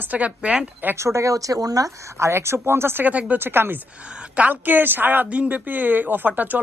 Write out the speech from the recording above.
টাকা প্যান্ট, 100 টাকা হচ্ছে ওড়না, আর 150 টাকা থাকবে হচ্ছে কামিজ। কালকে সারা দিন ব্যাপী অফারটা চলবে।